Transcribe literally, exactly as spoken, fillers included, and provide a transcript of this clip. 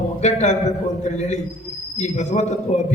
ಒಗ್ಗಟ್ಟಾಗಬೇಕು ಅಂತೇಳಿ ಹೇಳಿ ಈ ಬಸವ ತತ್ವ.